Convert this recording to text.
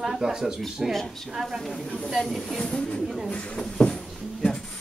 But that's as we see it. Yeah, I rang then if you, you know. Yeah.